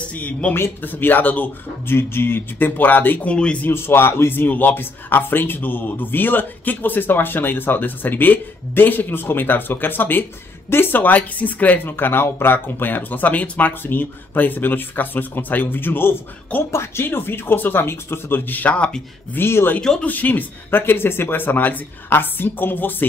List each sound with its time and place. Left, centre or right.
0.1 s speech: left
1.9 s speech: left
3.3 s speech: centre
3.6 s speech: left
18.7 s speech: centre
19.3 s speech: left
19.8 s speech: centre
20.1 s speech: left